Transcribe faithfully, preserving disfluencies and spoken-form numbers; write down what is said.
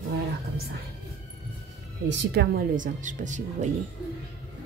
Voilà, comme ça. Elle est super moelleuse, hein. Je sais pas si vous voyez.